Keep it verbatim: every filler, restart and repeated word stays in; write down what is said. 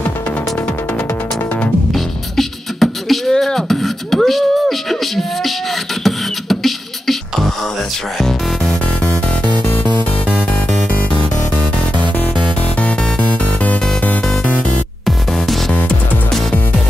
Uh-huh, that's right.